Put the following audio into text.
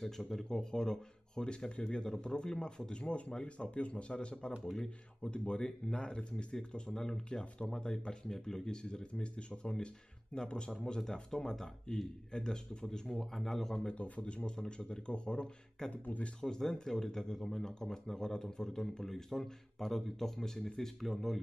Σε εξωτερικό χώρο χωρίς κάποιο ιδιαίτερο πρόβλημα. Φωτισμός μάλιστα, ο οποίος μας άρεσε πάρα πολύ ότι μπορεί να ρυθμιστεί εκτός των άλλων και αυτόματα. Υπάρχει μια επιλογή στις ρυθμίσεις της οθόνης να προσαρμόζεται αυτόματα η ένταση του φωτισμού ανάλογα με το φωτισμό στον εξωτερικό χώρο, κάτι που δυστυχώς δεν θεωρείται δεδομένο ακόμα στην αγορά των φορητών υπολογιστών, παρότι το έχουμε συνηθίσει πλέον όλοι.